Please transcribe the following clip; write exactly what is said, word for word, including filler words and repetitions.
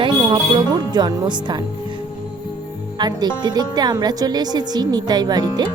মহাপ্রভুর জন্মস্থান। আর দেখতে দেখতে আমরা চলে এসেছি নিতাই বাড়িতে।